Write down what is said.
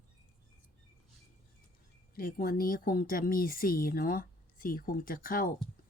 เลขงวดนี้คงจะมี4เนาะ4คงจะเข้า